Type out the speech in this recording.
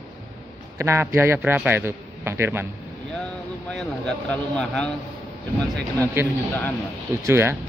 Kena biaya berapa itu, Bang Dirman? Ya lumayan lah, nggak terlalu mahal. Cuman saya kena mungkin 7 jutaan lah. 7 ya?